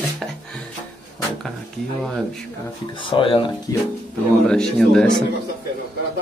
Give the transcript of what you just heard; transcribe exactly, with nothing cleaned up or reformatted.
Olha o cara aqui, ó, bicho, o cara fica só olhando aqui, ó, por uma brechinha dessa.